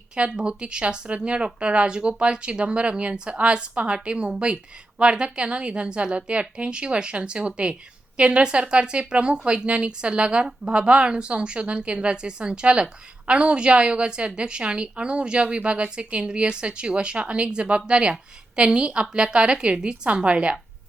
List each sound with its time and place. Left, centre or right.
0.3 s a woman's voice: right